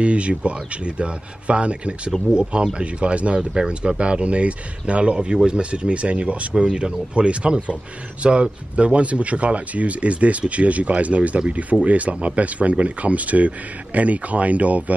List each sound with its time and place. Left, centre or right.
0.0 s speech: right
2.3 s speech: right
2.8 s speech: right
3.3 s speech: right
4.0 s speech: right
6.6 s speech: right